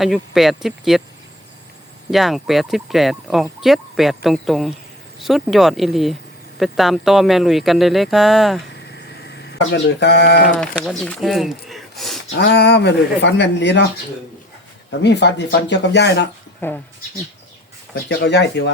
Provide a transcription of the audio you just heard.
อายุ 87 ย่าง 88 ออก 78 ตรงๆ สุดยอดอีหลี ไปตามต่อแม่หลุยกันได้เลยค่ะ ครับแม่หลุยครับ ค่ะ สวัสดีค่ะ อ้าวแม่หลุยก็ฝันแม่นอีหลีเนาะ ก็มีฝันที่ฝันเกี่ยวกับยายเนาะ ค่ะ ฝันเกี่ยวกับยายที่ว่า